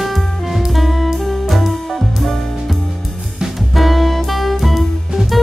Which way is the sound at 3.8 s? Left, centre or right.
Centre.